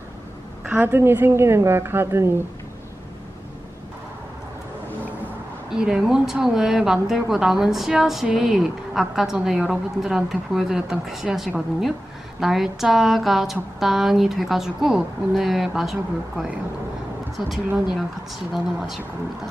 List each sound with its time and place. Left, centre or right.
0.7 s a woman's voice: right
5.7 s a woman's voice: centre
18.5 s a woman's voice: centre